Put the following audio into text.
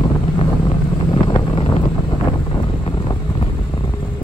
(no speech)